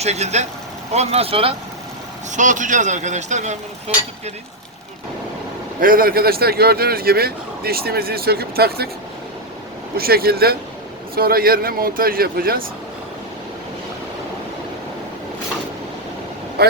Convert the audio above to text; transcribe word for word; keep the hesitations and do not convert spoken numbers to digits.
Şekilde ondan sonra soğutacağız arkadaşlar. Ben bunu soğutup geleyim. Evet arkadaşlar, gördüğünüz gibi dişlimizi söküp taktık. Bu şekilde sonra yerine montaj yapacağız.